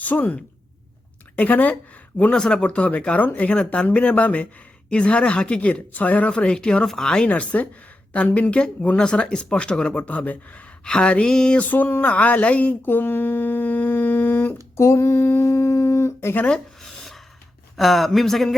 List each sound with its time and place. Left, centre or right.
0.0 s a woman's voice: left
1.4 s speech: left
2.3 s speech: centre
3.5 s speech: left
6.8 s speech: centre
7.3 s speech: left
11.7 s speech: left
12.8 s speech: left
14.8 s a sound: left
15.4 s a sound: left
16.5 s a sound: centre
17.7 s speech: centre